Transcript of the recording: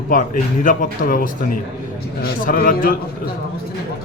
এই নিরাপত্তা ব্যবস্থা নিয়ে সারা রাজ্য।